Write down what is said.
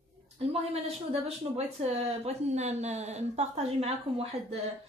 المهم أنا شنو دابا شنو بغيت ن partager معكم واحد.